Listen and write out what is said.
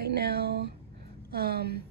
Right now.